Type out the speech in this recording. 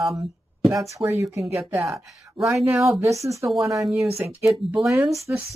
That's where you can get that. Right now, this is the one I'm using. It blends the